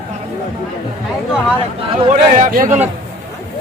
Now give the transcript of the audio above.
এগুলো।